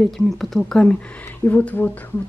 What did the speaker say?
Этими потолками. И вот-вот, вот.